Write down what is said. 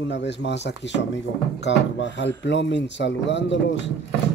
Una vez más aquí su amigo Carbajal Plumbing saludándolos.